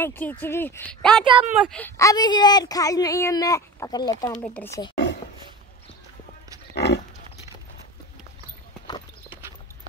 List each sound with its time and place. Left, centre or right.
0.0 s speech: centre
1.8 s speech: centre
6.7 s pig: left